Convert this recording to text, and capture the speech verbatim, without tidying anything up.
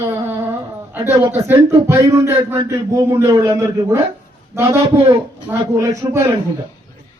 అంటే ఒక సెంటు పైన ఉండేటువంటి భూమి ఉండే వాళ్ళందరికీ కూడా దాదాపు నాకు లక్ష రూపాయలు అనుకుంటా.